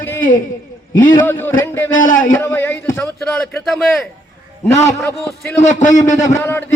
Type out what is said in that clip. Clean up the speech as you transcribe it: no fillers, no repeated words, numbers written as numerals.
ఈ రోజు 2025 సంవత్సరాల క్రితమే నా ప్రభు సిలువ కొయ్యి మీద.